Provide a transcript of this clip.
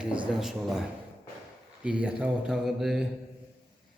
Dəhlizdən sola bir yataq otağıdır.